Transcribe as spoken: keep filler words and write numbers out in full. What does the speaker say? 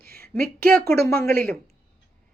മിക്ക കുടുംബങ്ങളിലും.